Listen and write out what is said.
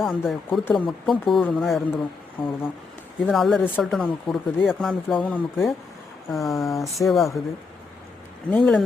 அந்த குருத்தில் மட்டும் புழு இருந்ததுன்னா இறந்துடும், அவ்வளோதான். இது நல்ல ரிசல்ட்டும் நமக்கு கொடுக்குது. எக்கனாமிக்கலாகவும் நமக்கு சேவ் ஆகுது. நீங்கள்.